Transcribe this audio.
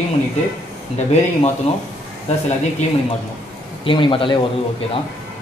Clean பண்ணிவிட்டு இந்த bearing மாற்றணும், ப்ளஸ் எல்லாத்தையும் க்ளீன் பண்ணி மாட்டணும். க்ளீன் பண்ணி மாட்டாலே ஒரு ஓகே தான்.